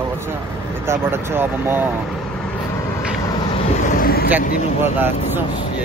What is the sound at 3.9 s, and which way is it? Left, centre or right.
Vehicle, left.